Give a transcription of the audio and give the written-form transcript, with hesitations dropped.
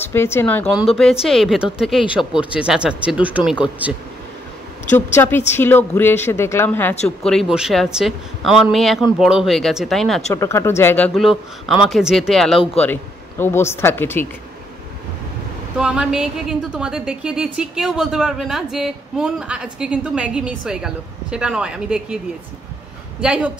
পেয়েছে নয় গন্ধ পেয়েছে, এই ভেতর থেকে এইসব করছে, চেঁচাচ্ছে, দুষ্টুমি করছে। চুপচাপই ছিল, ঘুরে এসে দেখলাম হ্যাঁ চুপ করেই বসে আছে। আমার মেয়ে এখন বড় হয়ে গেছে তাই না, ছোটোখাটো জায়গাগুলো আমাকে যেতে অ্যালাউ করে, ও বসে থাকে ঠিক। তো আমার মেয়েকে কিন্তু তোমাদের দেখিয়ে দিয়েছি, কেউ বলতে পারবে না যে মুন আজকে কিন্তু ম্যাগি মিস হয়ে গেল, সেটা নয়, আমি দেখিয়ে দিয়েছি। যাই হোক।